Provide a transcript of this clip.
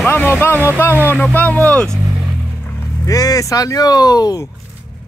Vamos, vamos, vamos, nos vamos. ¡Salió!